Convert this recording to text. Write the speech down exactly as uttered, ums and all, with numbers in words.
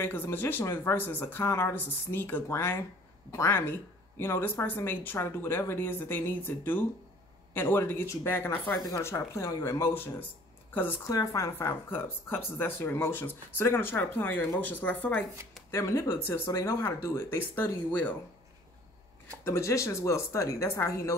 Because the Magician versus a con artist, a sneak, a grime, grimy. You know, this person may try to do whatever it is that they need to do in order to get you back. And I feel like they're gonna try to play on your emotions because it's clarifying the Five of Cups. Cups is that's your emotions. So they're gonna try to play on your emotions because I feel like they're manipulative, so they know how to do it. They study you well. The Magician is well studied. That's how he knows.